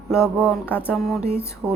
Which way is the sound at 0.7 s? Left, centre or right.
Centre.